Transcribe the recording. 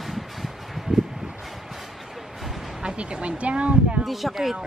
I think it went down, down, Hindi siya down.